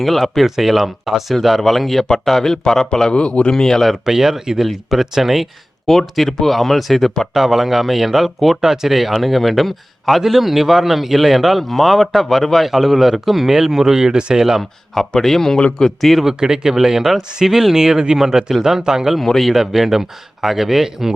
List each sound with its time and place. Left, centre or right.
0.0 s speech: centre
3.1 s speech: left
3.5 s speech: centre
3.9 s speech: centre
4.6 s speech: centre
5.8 s speech: centre; by 14.4 s right
15.2 s speech: centre
16.2 s speech: centre
19.2 s speech: centre
19.5 s speech: centre